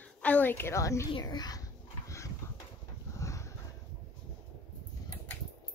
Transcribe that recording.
I like it on here.